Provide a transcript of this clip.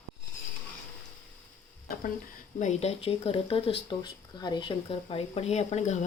आपण मैद्याचे करतच असतो खारे शंकरपाळी, पण हे आपण गव्हा.